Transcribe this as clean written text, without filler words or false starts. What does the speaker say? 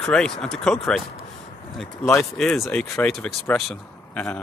Create and to co-create. Like, life is a creative expression.